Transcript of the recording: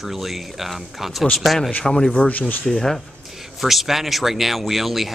Truly content For Spanish, how many versions do you have? For Spanish right now, we only